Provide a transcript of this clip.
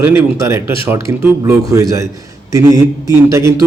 এবং তার একটা শট কিন্তু ব্লক হয়ে যায়। তিনি তিনটা কিন্তু।